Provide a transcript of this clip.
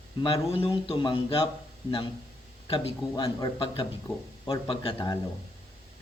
Marunong tumanggap ng kabiguan or pagkabigo or pagkatalo.